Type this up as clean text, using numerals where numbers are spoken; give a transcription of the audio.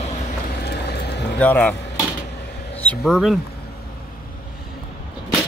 We've got a Suburban.